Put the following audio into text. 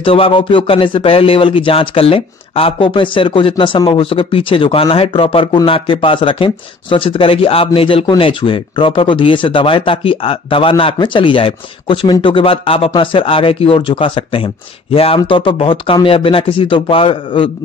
दवा का उपयोग करने से पहले लेवल की जांच कर लें। आपको अपने सिर को जितना संभव हो सके पीछे झुकाना है। ड्रॉपर को नाक के पास रखें। सुनिश्चित करें कि आप नेजल को नहीं छुए। ड्रॉपर को धीरे से दबाएं ताकि दवा नाक में चली जाए। कुछ मिनटों के बाद आप अपना सिर आगे की ओर झुका सकते हैं। यह आमतौर पर बहुत कम या बिना किसी।